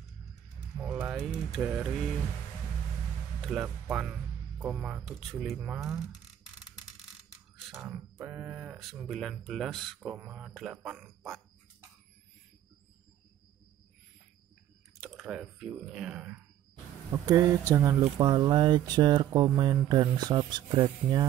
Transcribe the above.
Mulai dari 8,75 sampai 19,84 untuk reviewnya. Oke, jangan lupa like, share, komen, dan subscribe-nya.